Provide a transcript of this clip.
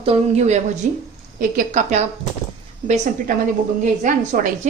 तळून घेऊया भजी. एक एक काप्या बेसन पिठामध्ये बुडून घ्यायचे आणि सोडायचे.